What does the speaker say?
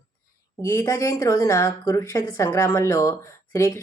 గీతా జయంతి రోజున కురుక్షేత్ర సంగ్రామంలో శ్రీకృష్ణ.